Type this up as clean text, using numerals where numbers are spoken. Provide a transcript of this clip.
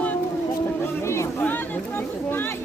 Нема.